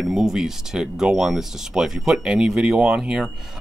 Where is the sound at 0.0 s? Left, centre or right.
Centre.